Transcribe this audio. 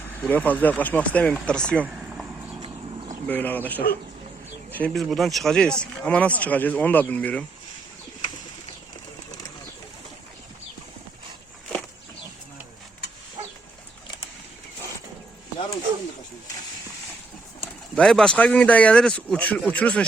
Buraya fazla yaklaşmak istemiyorum. Tırsıyorum. Böyle arkadaşlar. Şimdi biz buradan çıkacağız. Ama nasıl çıkacağız onu da bilmiyorum. Yarın uçurum birkaç. Dayı başka gün de geliriz. Uçurursun.